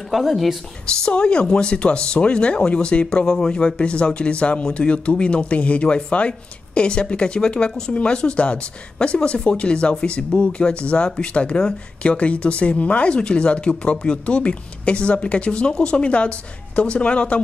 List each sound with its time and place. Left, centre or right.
0.1 s speech: centre
0.8 s speech: left